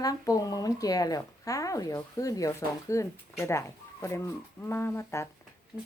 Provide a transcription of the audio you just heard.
ลังโป่งมันแก่แล้วข้าวเดียวคืนเดียวสองคืนจะได้ก็ได้มาตัด